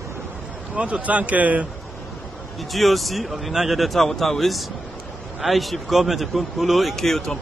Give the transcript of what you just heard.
I want to thank the GOC of the Niger Delta Waterways, High Chief Government Ekpemupolo, Eke.